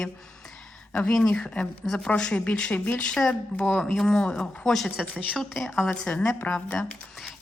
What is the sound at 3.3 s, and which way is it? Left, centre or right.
Speech, left.